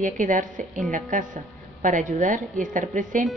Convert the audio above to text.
Quedarse en la casa para ayudar y estar presente.